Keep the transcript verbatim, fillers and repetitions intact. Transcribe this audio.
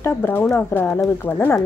Brown ஆகிற அளவுக்கு வந்து நல்லா.